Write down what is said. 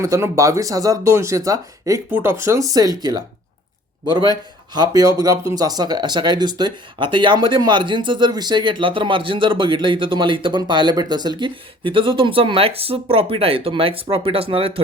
मित्रांनो, 22,200चा एक put option sale केला, बरोबर आहे. हा पे ऑफ ग्राफ तुमचा असा काही दिसतोय. आता यामध्ये मार्जिनचा जर विषय घेतला तर मार्जिन जर बघितलं, इथं तुम्हाला इथं पण पाहायला भेटत असेल की इथं जो तुमचा मॅक्स प्रॉफिट आहे तो मॅक्स प्रॉफिट असणार आहे.